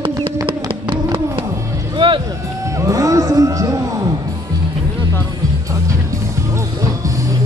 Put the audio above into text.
Good. Nicely job.